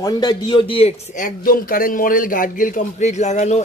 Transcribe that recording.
Honda deo dx একদম current model, guard grill complete লাগানো।